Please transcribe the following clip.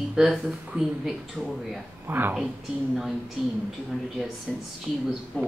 Birth of Queen Victoria. Wow. In 1819, 200 years since she was born.